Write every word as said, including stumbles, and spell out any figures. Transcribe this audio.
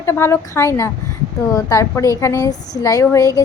একটা ভালো খায় না। তো তারপরে এখানে সেলাইও হয়ে গেছে।